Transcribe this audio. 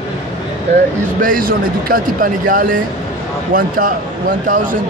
Is based on a Ducati Panigale 1000.